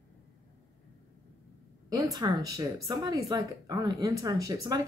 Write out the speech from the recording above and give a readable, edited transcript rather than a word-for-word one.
Internship. Somebody's like on an internship. Somebody